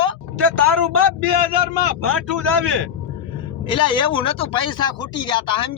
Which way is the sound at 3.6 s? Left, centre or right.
Centre.